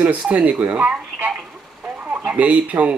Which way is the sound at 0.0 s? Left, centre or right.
Right.